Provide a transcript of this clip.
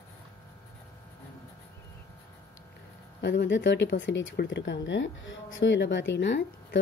அது வந்து 30% கொடுத்துருக்காங்க. ஸோ இதில் பார்த்தீங்கன்னா.